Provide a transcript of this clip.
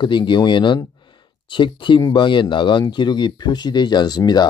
된 경우에는 채팅방에 나간 기록이 표시되지 않습니다.